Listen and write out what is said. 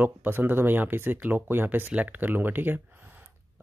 पसंद है तो मैं यहाँ पे इसे क्लॉक को यहाँ पे सिलेक्ट कर लूँगा, ठीक है।